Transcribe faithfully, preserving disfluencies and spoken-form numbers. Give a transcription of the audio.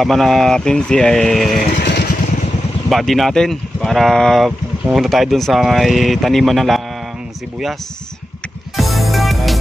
Kasama natin si eh, buddy natin para pupunta tayo dun sa may taniman ng lang sibuyas.